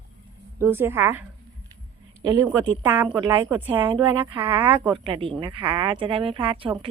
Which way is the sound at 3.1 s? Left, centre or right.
Centre.